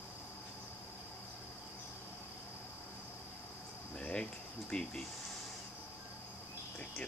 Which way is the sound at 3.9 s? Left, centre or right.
Centre.